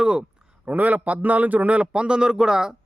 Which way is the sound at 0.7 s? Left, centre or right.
Right.